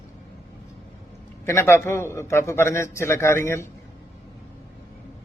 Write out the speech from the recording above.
പിന്നെ പാപ്പു പറഞ്ഞ ചില കാര്യങ്ങൾ.